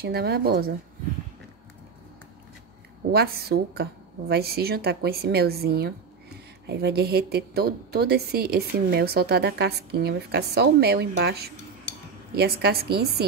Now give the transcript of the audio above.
Da babosa. O açúcar vai se juntar com esse melzinho. Aí vai derreter todo esse mel, soltar da casquinha. Vai ficar só o mel embaixo e as casquinhas em cima.